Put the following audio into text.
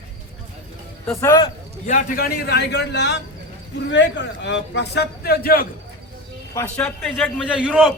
तसं या ठिकाणी रायगडला पाश्चात्य जग म्हणजे युरोप.